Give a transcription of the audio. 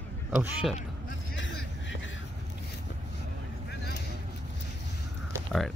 Oh shit. All right.